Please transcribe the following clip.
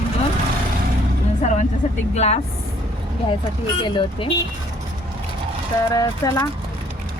सर्वांच्यासाठी glass घ्यायसाठी हे केले होते. तर चला.